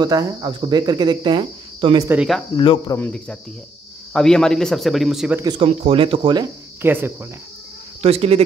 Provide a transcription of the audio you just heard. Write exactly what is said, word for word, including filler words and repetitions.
होता है। अब इसको बैक करके देखते हैं तो हमें इस तरीका लॉक प्रॉब्लम दिख जाती है। अब ये हमारे लिए सबसे बड़ी मुसीबत कि इसको हम खोलें तो खोलें कैसे खोलें। तो इसके लिए।